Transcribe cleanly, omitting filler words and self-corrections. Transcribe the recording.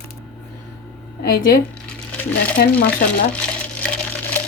এই যে দেখেন মাশাআল্লাহ।